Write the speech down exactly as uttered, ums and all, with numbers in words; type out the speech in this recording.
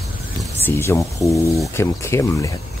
สีชมพูเข้มๆเนี่ย